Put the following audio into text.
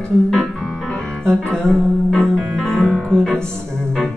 Acalma meu coração.